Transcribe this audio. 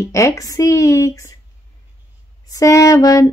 X 6, 7.